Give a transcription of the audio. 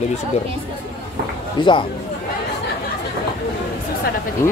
Lebih seger. Bisa. Susah dapat.